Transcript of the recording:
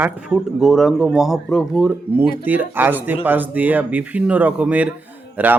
60 foot Gauranga মহাপ্রভুর মূর্তির আশপাশ দিয়ে বিভিন্ন রকমের রাম।